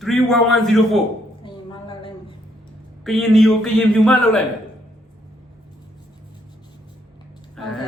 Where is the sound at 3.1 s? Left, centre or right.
Centre.